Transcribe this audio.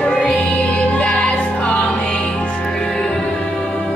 Dream that's coming true.